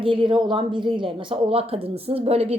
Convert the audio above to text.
Geliri olan biriyle, mesela oğlak kadınısınız, böyle bir